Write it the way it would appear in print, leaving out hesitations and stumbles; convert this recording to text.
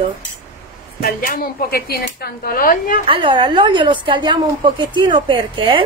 Scaldiamo un pochettino intanto l'olio. Allora, l'olio lo scaldiamo un pochettino perché?